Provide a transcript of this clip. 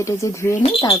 টেজে ধুয়ে নিই। তারপর।